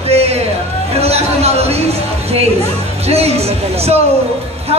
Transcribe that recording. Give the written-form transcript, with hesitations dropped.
There. And the last but not the least, Jace. Jace. So, how